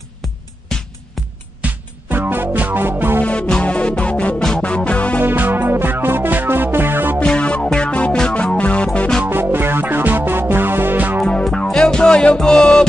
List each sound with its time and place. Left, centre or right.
0.7 s music: centre
2.1 s music: right
3.3 s music: centre
4.4 s music: centre
4.6 s music: left
5.2 s music: right
7.2 s music: centre
9.2 s music: right
11.4 s music: centre